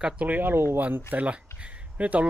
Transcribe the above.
Tuli aluvanteella. Nyt on.